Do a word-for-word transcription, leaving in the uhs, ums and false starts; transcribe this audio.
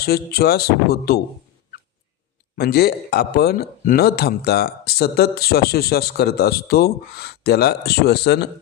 श्वासोच्छ्वास होतो, म्हणजे आपण न थांबता सतत श्वासोच्छ्वास करत असतो, त्याला श्वसन.